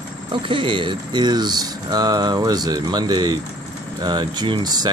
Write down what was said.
Okay, it is, what is it, Monday, June 2nd.